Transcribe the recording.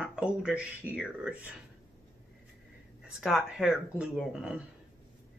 My older shears. It's got hair glue on them.